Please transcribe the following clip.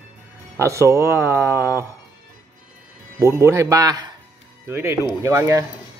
Mã số 4423, lưới đầy đủ nha các bác nhé.